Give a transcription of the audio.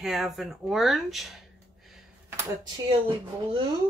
Have an orange, a tealy blue.